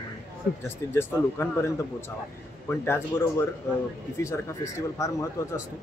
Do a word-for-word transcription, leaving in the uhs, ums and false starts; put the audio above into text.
जास्तीत जास्त लोकांपर्यंत पोचावा. पण त्याचबरोबर इफीसारखा फेस्टिवल फार महत्त्वाचा असतो.